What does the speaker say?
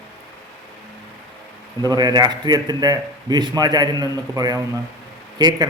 എന്താ പറയുക, രാഷ്ട്രീയത്തിന്റെ ഭീഷ്മാചാര്യൻ എന്നൊക്കെ പറയാവുന്ന കെ.